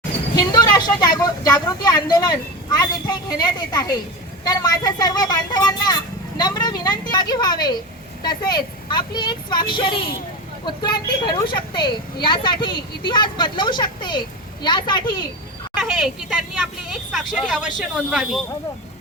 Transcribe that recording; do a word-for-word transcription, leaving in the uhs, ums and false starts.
हिंदू राष्ट्र जागो जागृती आंदोलन आज इथे घेण्यात येत आहे. तर माझ्या सर्व बांधवांना नम्र विनंती मागी व्हावे. तसेच आपली एक स्वाक्षरी उत्क्रांती घडवू शकते, यासाठी इतिहास बदलवू शकते, यासाठी आहे की त्यांनी आपली एक स्वाक्षरी अवश्य नोंदवावी.